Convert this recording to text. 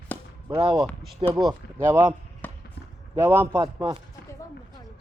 Bravo. İşte bu. Devam. Devam Fatma. Devam mı? Hayır.